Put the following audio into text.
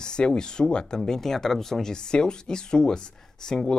Seu e sua também tem a tradução de seus e suas, singular.